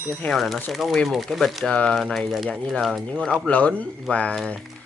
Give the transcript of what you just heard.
Tiếp theo là nó sẽ có nguyên một cái bịch này là dạng như là những con ốc lớn và.